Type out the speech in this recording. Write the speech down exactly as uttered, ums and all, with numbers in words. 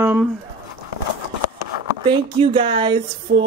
Um, thank you guys for.